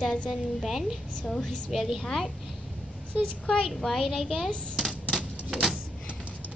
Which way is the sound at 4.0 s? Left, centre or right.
Centre.